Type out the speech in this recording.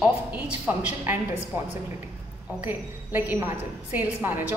Of each function and responsibility. Okay, like imagine sales manager.